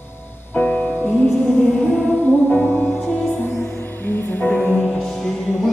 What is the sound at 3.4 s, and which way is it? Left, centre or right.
Music, left.